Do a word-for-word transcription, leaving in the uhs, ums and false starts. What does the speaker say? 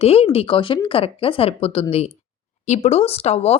Decoction కరెక్ట్గా సరిపోతుంది. ఇప్పుడు స్టవ్ ఆఫ్.